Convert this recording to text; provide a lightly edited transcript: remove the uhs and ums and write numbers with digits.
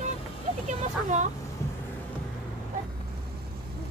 Vet ikke hva som var.